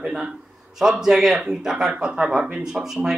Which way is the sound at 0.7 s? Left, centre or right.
Centre.